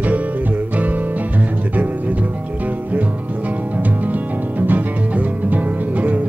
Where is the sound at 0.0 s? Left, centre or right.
Right.